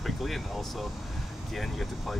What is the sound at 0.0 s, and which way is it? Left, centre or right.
Speech, centre.